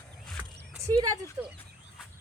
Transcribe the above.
ছিঁড়া জুতো।